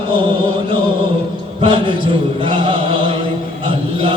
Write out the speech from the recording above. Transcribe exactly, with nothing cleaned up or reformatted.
মন প্রাণ জোড়ায় আল্লাহ।